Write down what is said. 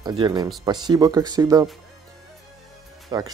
Отдельно им спасибо, как всегда. Так,